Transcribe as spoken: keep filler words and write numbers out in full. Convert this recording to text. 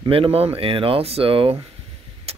minimum, and also